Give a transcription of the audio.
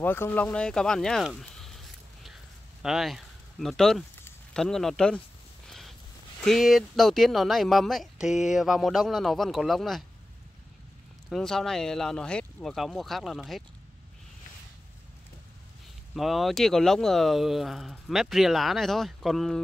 Voi không lông đây các bạn nhá. Đây, nó trơn, thân của nó trơn. Khi đầu tiên nó nảy mầm ấy thì vào mùa đông là nó vẫn có lông này. Nhưng sau này là nó hết và có mùa khác là nó hết. Nó chỉ có lông ở mép rìa lá này thôi, còn.